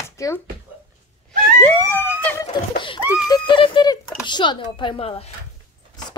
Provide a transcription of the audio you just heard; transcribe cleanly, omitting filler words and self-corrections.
Еще одного поймала.